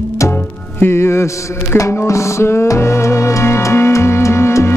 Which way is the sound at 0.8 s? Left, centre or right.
Left.